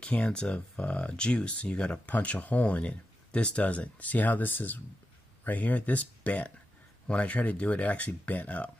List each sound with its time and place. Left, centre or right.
0.0 s speech: left